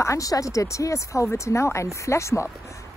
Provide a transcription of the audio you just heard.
Veranstaltet der TSV Wittenau einen Flashmob.